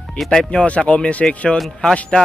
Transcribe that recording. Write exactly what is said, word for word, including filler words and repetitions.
I-type nyo sa comment section, hashtag.